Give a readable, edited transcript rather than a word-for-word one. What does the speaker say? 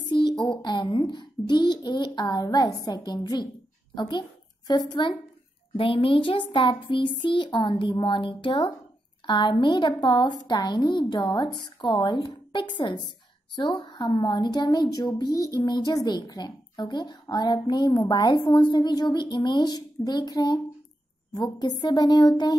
Secondary, secondary. Okay, fifth one, the images that we see on the monitor are made up of tiny dots called pixels. So हम monitor में जो भी images देख रहे हैं, okay, और अपने मोबाइल फोन्स में भी जो भी इमेज देख रहे हैं वो किससे बने होते हैं?